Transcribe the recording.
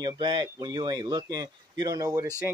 Your back when you ain't looking. You don't know what a shank.